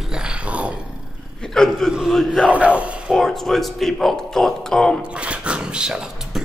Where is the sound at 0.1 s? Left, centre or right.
Centre.